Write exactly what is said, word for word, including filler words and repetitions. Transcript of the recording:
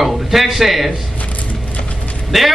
The text says, There